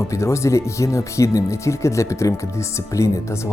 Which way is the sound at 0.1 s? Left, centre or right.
Left.